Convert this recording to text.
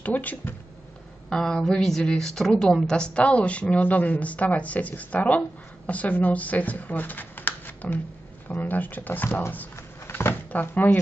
Штучек. Вы видели, с трудом достала. Очень неудобно доставать с этих сторон, особенно вот с этих вот. Там, по-моему, даже что-то осталось. Так, мы ее